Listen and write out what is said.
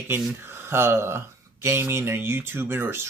Making gaming or YouTubing or